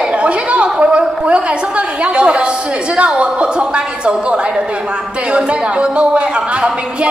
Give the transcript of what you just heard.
我觉得我有感受到你要做的事。你知道我从哪里走过来的，对吗？对，我知道。 You know where I'm coming from.